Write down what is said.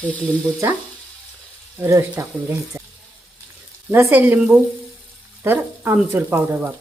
एक लिंबूचा रस टाकून घ्यायचा. नसेल लिंबू तर आमचूर पावडर वापर.